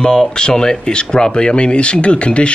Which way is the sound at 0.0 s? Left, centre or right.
Centre.